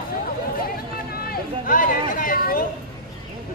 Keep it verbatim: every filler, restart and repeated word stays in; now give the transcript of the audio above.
Đây, để thế này xuống.